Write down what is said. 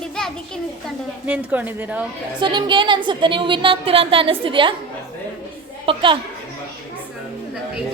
ಅದಕ್ಕೆ ನಿಂತ್ಕೊಂಡೆ. ನಿಂತ್ಕೊಂಡಿದ್ದೀರಾ. ಸೊ ನಿಮ್ಗೆ ಏನು ಅನ್ಸುತ್ತೆ, ನೀವು ವಿನ್ ಆಗ್ತೀರಾ ಅಂತ ಅನ್ನಿಸ್ತಿದ್ಯಾ? ಪಕ್ಕಾ?